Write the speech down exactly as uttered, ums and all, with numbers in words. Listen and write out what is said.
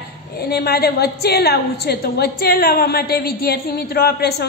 એને મારે વચ્ચે લાવવું છે. તો વચ્ચે લાવવા માટે, વિદ્યાર્થી મિત્રો, આપણે.